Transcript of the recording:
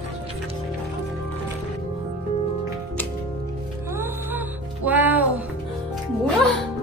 Wow. 뭐야?